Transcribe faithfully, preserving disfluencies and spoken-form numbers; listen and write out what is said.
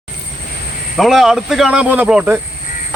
നമ്മൾ അടുത്ത് കാണാൻ പോകുന്ന പ്ലോട്ട്.